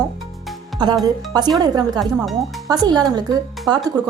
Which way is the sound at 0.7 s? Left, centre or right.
Centre.